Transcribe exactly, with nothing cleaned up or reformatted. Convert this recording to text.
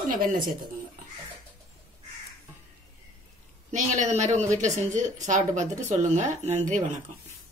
கொஞ்சம் வெண்ணெய் சேர்த்துக்கோங்க. நீங்களும் இது மாதிரி உங்கள் வீட்டில் செஞ்சு சாப்பிட்டு பார்த்துட்டு சொல்லுங்கள். நன்றி, வணக்கம்.